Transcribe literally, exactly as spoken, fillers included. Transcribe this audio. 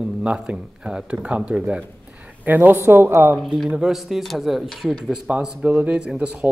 Nothing uh, to counter that. And also, um, the universities has a huge responsibilities in this whole.